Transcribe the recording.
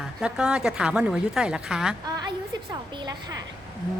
แล้วก็จะถามว่าหนูอายุเท่าไหร่ละคะ อ๋ออายุ 12 ปีแล้วค่ะ